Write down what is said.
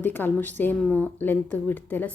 ಅದಕ್ಕೆ almost same length, width ಎಲ್ಲ.